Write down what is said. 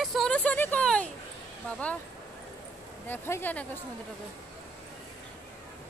Sonu Sony কই বাবা, দেখাই যায় না সমুদ্রটাকে।